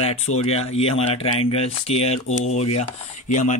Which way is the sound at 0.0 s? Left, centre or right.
Centre.